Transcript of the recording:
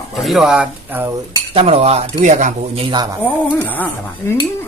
တပည့်တော်ကတပ်မတော်ကဒုရကံဖို့အငိမ့်သားပါ အော်ဟုတ်လား။ ဒီမှာ။ อืม။